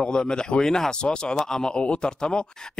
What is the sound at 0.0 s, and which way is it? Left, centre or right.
Speech, centre.